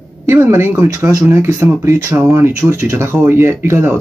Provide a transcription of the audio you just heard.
Ivan Marinković, kažu neki, samo priča o Ani Ćurčić, a tako je i gledao.